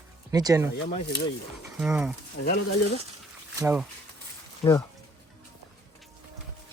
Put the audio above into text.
નીચેનું. એમાં છે જોઈએ. હા. ચાલો ચાલો. લાવો, લો.